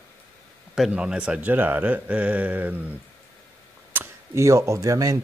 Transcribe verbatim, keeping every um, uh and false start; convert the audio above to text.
per non esagerare. Ehm, io ovviamente